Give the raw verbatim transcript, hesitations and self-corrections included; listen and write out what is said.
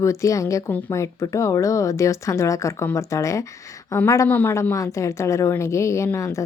ವಿಭೂತಿ ಹಂಗೆ ಕುಂಕುಮ ಇಟ್ಬಿಟ್ಟು ಅವಳು ದೇವಸ್ಥಾನದೊಳಗೆ ಕರ್ಕೊಂಬರ್ತಾಳೆ. ಮಾಡಮ್ಮ ಮಾಡಮ್ಮ ಅಂತ ಹೇಳ್ತಾಳೆ ರೋಹಿಣಿಗೆ. ಏನು ಅಂತ.